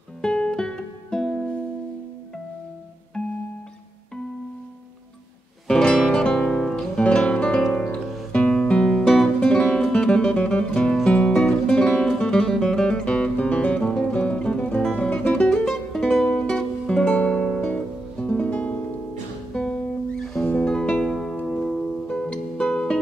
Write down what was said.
(no speech)